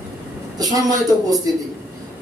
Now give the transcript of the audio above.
তো সম্মানিত উপস্থিতি,